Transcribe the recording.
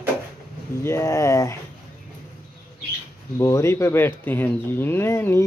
ये बोरी पे बैठती हैं जी। इन्हें।